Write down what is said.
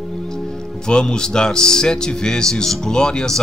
Vamos dar 7 vezes glórias.